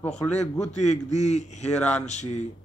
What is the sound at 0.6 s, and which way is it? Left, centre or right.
A man's voice, left.